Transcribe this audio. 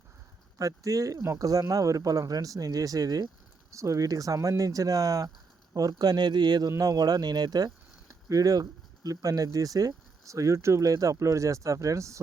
పత్తి, మొక్కజొన్న, వరి పొలం ఫ్రెండ్స్ నేను చేసేది. సో వీటికి సంబంధించిన వర్క్ అనేది ఏది ఉన్నా కూడా నేనైతే వీడియో క్లిప్ అనేది తీసి సో యూట్యూబ్లో అయితే అప్లోడ్ చేస్తాను ఫ్రెండ్స్.